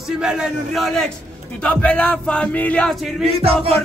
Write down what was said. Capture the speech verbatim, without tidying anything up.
Si me en un Rolex, tu tope la familia, sirvito.